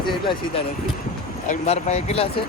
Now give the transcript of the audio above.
એટલા સીધા નથી. આગળ મારા પાસે કેટલા છે?